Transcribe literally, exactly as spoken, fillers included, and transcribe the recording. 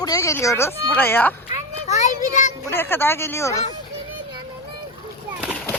Buraya geliyoruz. Buraya. Hayır, bir dakika. Buraya kadar geliyoruz.